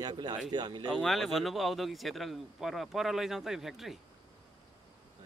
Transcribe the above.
उहाँले भन्नुभयो औद्योगिक क्षेत्र पर पर लैजाउँ त यो फ्याक्ट्री।